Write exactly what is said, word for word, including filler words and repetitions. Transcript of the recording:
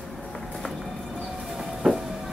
(no speech)